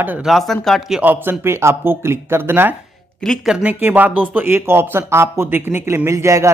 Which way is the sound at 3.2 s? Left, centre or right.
Centre.